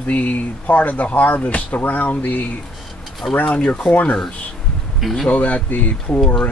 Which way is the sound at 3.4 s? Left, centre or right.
Left.